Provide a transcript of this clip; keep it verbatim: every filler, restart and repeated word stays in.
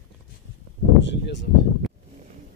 Железо.